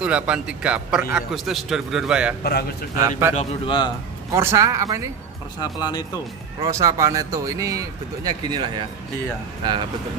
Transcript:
183 per Agustus 2022 ya. Per Agustus 2022. Corsa apa ini? Corsa Planeto. Corsa Planeto ini bentuknya gini lah ya. Iya. Nah, bentuknya.